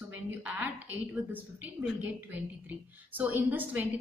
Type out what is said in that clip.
So when you add 8 with this 15, we'll get 23. So in this 23,